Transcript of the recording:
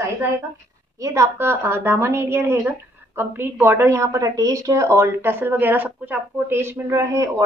Size आएगा। ये आपका दामन एरिया रहेगा। कंप्लीट बॉर्डर यहाँ पर अटैच्ड है और टसल वगैरह सब कुछ आपको अटैच मिल रहा है। और।